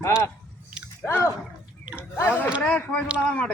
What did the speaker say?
হ্যাঁ। সবাই চলে আমার মাঠে।